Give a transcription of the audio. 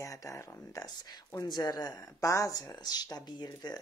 Darum, dass unsere Basis stabil wird.